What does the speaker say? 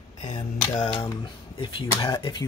And if you